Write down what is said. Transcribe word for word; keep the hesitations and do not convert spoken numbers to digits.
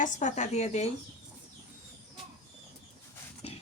তেজপাতা দিয়ে দেই।